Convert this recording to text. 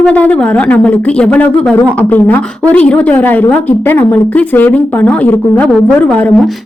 20வது வாரம் நம்மளுக்கு எவ்வளவு வரும் அப்படின்னா ஒரு 21,000 ரூபா கிட்ட நம்மளுக்கு சேவிங் பணம் இருக்குங்க ஒவ்வொரு வாரமும்.